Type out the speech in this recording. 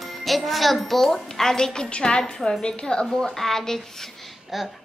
It's a boat and it can transform into a boat, and it's